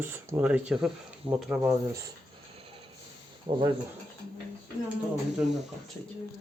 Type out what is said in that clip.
Buna ek yapıp motora bağlıyoruz. Olay bu. Tamam, bir dön bakalım, çek.